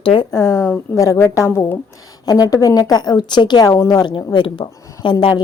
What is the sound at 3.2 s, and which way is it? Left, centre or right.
Speech, left.